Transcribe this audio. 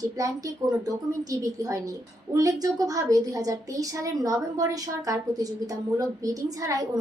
প্ল্যান্টে কোনো ডকুমেন্টই বিক্রি হয়নি। উল্লেখযোগ্যভাবে 2023 সালের নভেম্বরে সরকার প্রতিযোগিতামূলক বিডিং ছাড়াই।